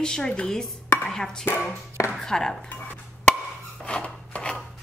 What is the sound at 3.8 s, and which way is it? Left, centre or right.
Chopping, centre.